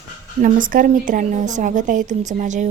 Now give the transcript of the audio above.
नमस्कार मित्रांनो, स्वागत आहे तुमचं माझ्या.